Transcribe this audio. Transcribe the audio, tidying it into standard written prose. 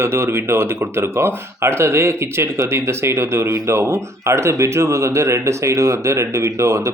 வந்து ஒரு விண்டோ வந்து கொடுத்துருக்கோம். அடுத்தது கிச்சனுக்கு வந்து இந்த சைடு வந்து ஒரு விண்டோவும், அடுத்து பெட்ரூமுக்கு வந்து ரெண்டு சைடும் வந்து ரெண்டு விண்டோ வந்து.